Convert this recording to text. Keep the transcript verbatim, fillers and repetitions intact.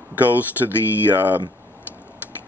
goes to the um,